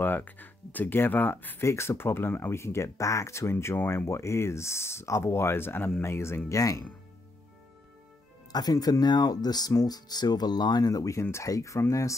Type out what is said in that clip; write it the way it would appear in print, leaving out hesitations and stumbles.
Work together, fix the problem, and we can get back to enjoying what is otherwise an amazing game. I think for now, the small silver lining that we can take from this